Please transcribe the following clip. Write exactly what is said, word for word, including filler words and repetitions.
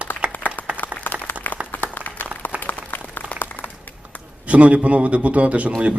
Шановні панове депутати, шановні.